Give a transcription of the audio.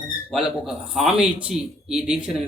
వాళ్ళకు ఒక హామీ ఇచ్చి ఈ దీక్షను.